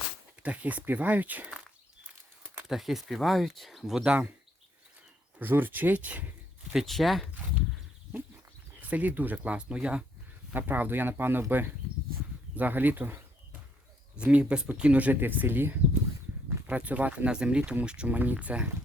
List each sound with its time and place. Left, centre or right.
0.4 s speech: right
2.6 s speech: centre
4.0 s speech: centre
5.4 s speech: right
6.7 s speech: centre
8.8 s speech: right
10.5 s speech: right
14.2 s speech: right
16.6 s speech: right